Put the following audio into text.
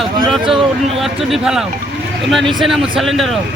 তোমরা অর্থ ফেলাও, তোমরা নিচে নামো, সিলিন্ডার।